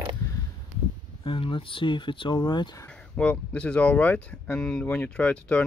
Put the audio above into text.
And let's see if it's all right. Well, this is all right, and when you try to turn